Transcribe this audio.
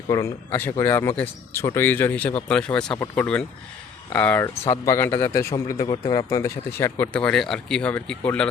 করুন। আশা করি আমাকে ছোট ইউজার হিসেবে আপনারা সবাই সাপোর্ট করবেন। আর ছাদ বাগানটা যাতে সমৃদ্ধ করতে পারে, আপনাদের সাথে শেয়ার করতে পারি, আর কীভাবে কী করলে।